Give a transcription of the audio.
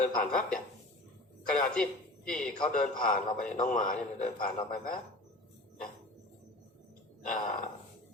ดินผ่านแป๊บเนี่ย ขณะที่เขาเดินผ่านเราไปน้องหมาเนี่ยเดินผ่านเราไปแป๊บ นะ